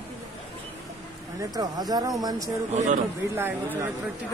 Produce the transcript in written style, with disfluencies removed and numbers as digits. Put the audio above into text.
यत्रो हजारौँ मान्छेहरूको यत्रो भिड लागेको छ, यत्रो।